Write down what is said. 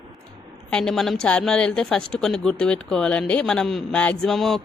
And మనం చార్మినార్ వెళ్తే first కొన్ని గుర్తుపెట్టుకోవాలండి. మనం మ్యాక్సిమము.